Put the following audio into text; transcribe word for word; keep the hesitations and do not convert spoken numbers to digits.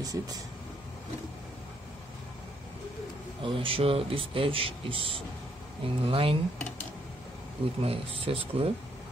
Is it? I will ensure this edge is in line with my set square.